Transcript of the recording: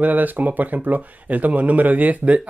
Novedades como por ejemplo el tomo número 10 de